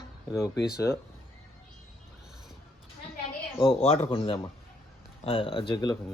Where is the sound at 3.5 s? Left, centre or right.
Left.